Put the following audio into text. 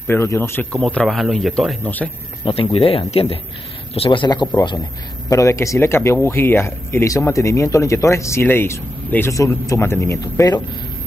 Pero yo no sé cómo trabajan los inyectores, no sé, no tengo idea, ¿entiendes? Entonces voy a hacer las comprobaciones. Pero de que sí le cambió bujías y le hizo mantenimiento a los inyectores, sí le hizo. Le hizo su mantenimiento. Pero